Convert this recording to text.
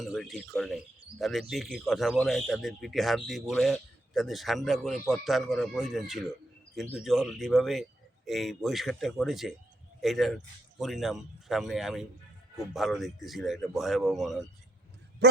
করে ঠিক করে নাই। তাদের ডেকে কথা বলায়, তাদের পিঠে হাত দিয়ে বলে তাদের ঠান্ডা করে প্রত্যাহার করার প্রয়োজন ছিল। কিন্তু জল যেভাবে এই বহিষ্কারটা করেছে, এটার পরিণাম সামনে আমি খুব ভালো দেখতেছি না, এটা ভয়াবহ মনে হচ্ছে।